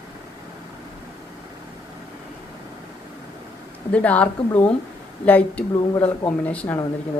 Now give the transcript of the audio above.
ഇത് ഡാർക്ക് ബ്ലൂവും ലൈറ്റ് ബ്ലൂവും കൂടെയുള്ള കോമ്പിനേഷനാണ് വന്നിരിക്കുന്നത്.